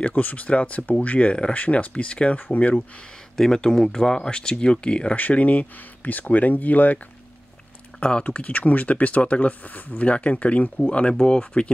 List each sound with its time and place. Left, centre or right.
0.0 s speech: left
3.3 s speech: centre
5.1 s speech: left
8.0 s speech: left